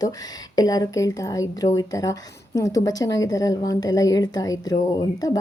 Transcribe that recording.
ಎಲ್ಲರೂ ಕೇಳ್ತಾ ಇದ್ದರು, ಈ ಥರ ತುಂಬ ಚೆನ್ನಾಗಿದ್ದಾರಲ್ವ ಅಂತೆಲ್ಲ ಹೇಳ್ತಾ ಇದ್ದರು ಅಂತ.